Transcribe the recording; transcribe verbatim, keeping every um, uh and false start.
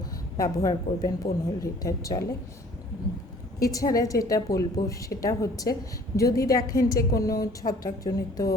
ব্যবহার করবেন পনেরো লিটার জলে। এছাড়া যেটা বলবো সেটা হচ্ছে, যদি দেখেন যে কোনো ছত্রাকজনিত।